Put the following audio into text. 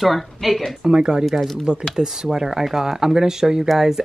Sure. Naked. Oh my God, you guys, look at this sweater I got. I'm gonna show you guys